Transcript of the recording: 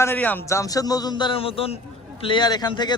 জামশেদ মজুমদারের মতন প্লেয়ার এখান থেকে।